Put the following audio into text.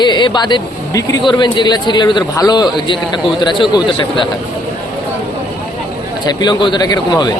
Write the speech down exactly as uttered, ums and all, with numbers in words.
এ বাদে বিক্রি করবেন যেগুলা, সেগুলোর ভিতরে ভালো যে একটা কবুতর আছে, ওই কবুতরটা একটু দেখান। আচ্ছা, পিলং কবুতরটা কিরকম হবে?